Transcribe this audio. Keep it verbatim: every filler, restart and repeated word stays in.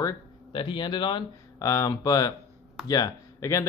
That he ended on. Um, but yeah, again,